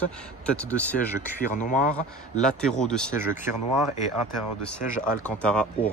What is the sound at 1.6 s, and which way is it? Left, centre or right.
Speech, left.